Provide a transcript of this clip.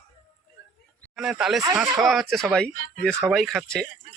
এখানে তালের শাঁস খাওয়া হচ্ছে সবাই, যে সবাই খাচ্ছে।